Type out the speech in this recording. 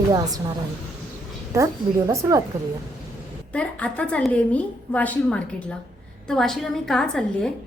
असणार आहे. तर व्हिडिओला सुरुवात करूया. तर आता चालली आहे मी वाशी मार्केटला. तर वाशीला मी का चालली आहे?